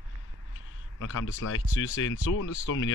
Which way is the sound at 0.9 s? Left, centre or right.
Left.